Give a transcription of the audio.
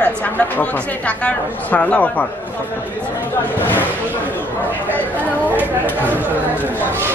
আছে, আমরা কোনো হচ্ছে টাকার ছাড় না, অফার। হ্যালো।